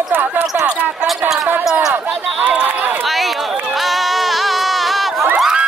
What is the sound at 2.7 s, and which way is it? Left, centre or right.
Run, right.